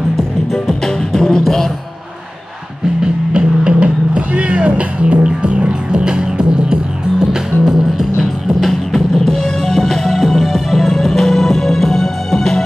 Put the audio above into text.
গুরু ধর।